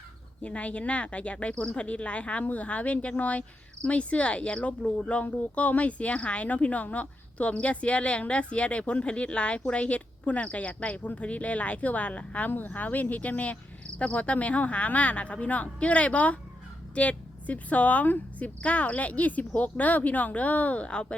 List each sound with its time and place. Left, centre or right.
0.4 s speech: left
12.5 s speech: left